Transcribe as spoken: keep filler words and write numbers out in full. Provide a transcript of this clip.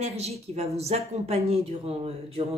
Énergie qui va vous accompagner durant, euh, durant